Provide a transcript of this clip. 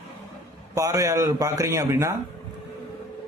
பார்வையாளர் பார்க்குறீங்க அப்படின்னா.